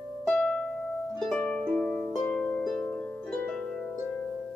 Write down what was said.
(no speech)